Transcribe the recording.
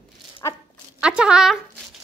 At saka,